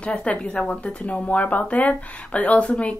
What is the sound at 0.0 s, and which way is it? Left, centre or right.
Speech, left.